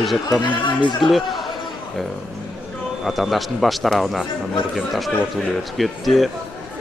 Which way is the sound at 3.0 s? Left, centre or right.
Centre.